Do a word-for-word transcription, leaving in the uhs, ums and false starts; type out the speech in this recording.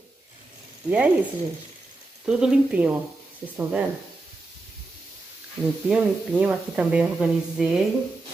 E é isso, gente. Tudo limpinho, ó. Vocês estão vendo? Limpinho, limpinho. Aqui também organizei.